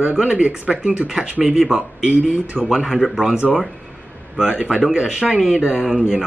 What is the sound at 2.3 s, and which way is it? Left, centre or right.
Speech, right.